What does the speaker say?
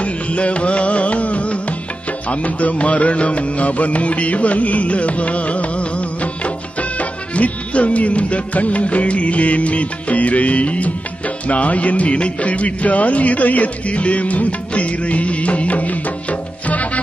அல்லவா, அந்த மரணம் அவன் முடிவல்லவா. நித்தம் இந்த கண்களிலே நித்திரை, நாயன் நினைத்து விட்டால் இதயத்திலே முத்திரை.